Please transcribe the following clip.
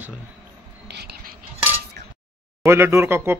वो लड्डू और काकू।